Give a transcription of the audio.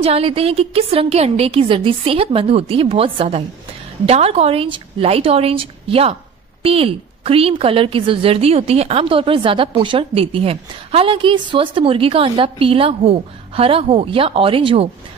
जान लेते हैं कि किस रंग के अंडे की जर्दी सेहतमंद होती है बहुत ज्यादा ही। Dark orange, light orange या पेल क्रीम कलर की जो जर्दी होती है आमतौर पर ज्यादा पोषण देती है। हालांकि स्वस्थ मुर्गी का अंडा पीला हो, हरा हो या ऑरेंज हो,